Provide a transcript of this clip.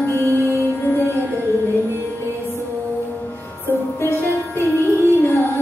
ಹೃದಯದಲ್ಲಿ ನೆಲೆಸು ಸುಪ್ತ ಶಕ್ತಿ ನೀನಾಗಿ.